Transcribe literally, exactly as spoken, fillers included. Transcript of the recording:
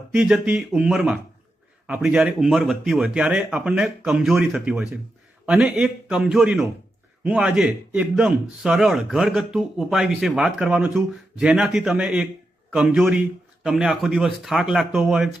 વધતી જતી ઉંમરમાં, આપણી જ્યારે ઉંમર વધતી હોય ત્યારે આપણને કમજોરી થતી હોય છે અને એ કમજોરીનો હું આજે એકદમ સરળ ઘરગથ્થુ ઉપાય વિશે વાત કરવાનો છું, જેનાથી તમે એ કમજોરી, તમને આખો દિવસ થાક લાગતો હોય.